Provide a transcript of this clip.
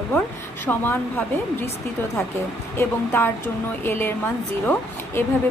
বরাবর সমানভাবে বিস্তৃত থাকে এবং তার জন্য এল এর মান 0। এভাবে।